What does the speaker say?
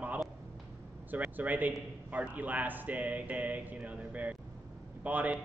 Model. So right, they are elastic, you know, they're very, you bought it.